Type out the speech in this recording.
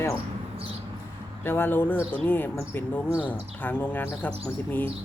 แล้ว แต่ว่า roller ตัวนี้มันเป็น roller ทางโรงงานนะครับ มันจะมี